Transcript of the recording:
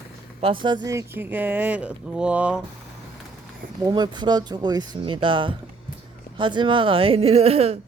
마사지 기계에 누워 몸을 풀어주고 있습니다. 하지만 아이니는